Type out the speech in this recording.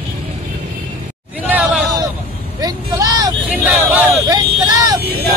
Inquilab Zindabad! Inquilab.